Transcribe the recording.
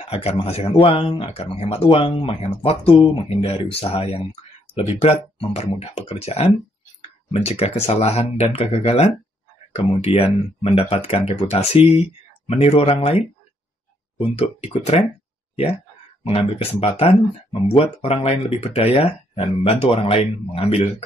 Agar menghasilkan uang, agar menghemat uang, menghemat waktu, menghindari usaha yang lebih berat, mempermudah pekerjaan, mencegah kesalahan dan kegagalan, kemudian mendapatkan reputasi, meniru orang lain untuk ikut tren, ya, mengambil kesempatan, membuat orang lain lebih berdaya, dan membantu orang lain mengambil.